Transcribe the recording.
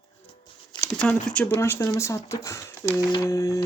Bir tane Türkçe branş denemesi attık.